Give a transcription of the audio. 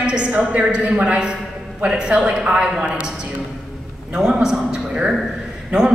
Scientists out there doing what it felt like I wanted to do. No one was on Twitter. No one